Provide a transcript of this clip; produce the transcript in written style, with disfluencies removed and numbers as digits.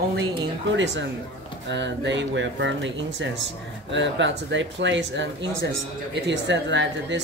Only in Buddhism, they will burn the incense, but they place an incense. It is said that this.